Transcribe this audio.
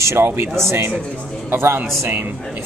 Should all be the same, around the same.